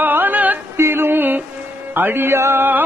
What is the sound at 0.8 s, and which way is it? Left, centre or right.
Music, right.